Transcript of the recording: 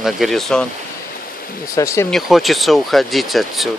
На горизонт. И совсем не хочется уходить отсюда.